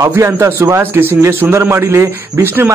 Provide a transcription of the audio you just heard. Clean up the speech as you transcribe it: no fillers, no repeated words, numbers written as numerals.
अभियन्ता सुभाष घिसिङले सुन्दरमणिले विष्णु।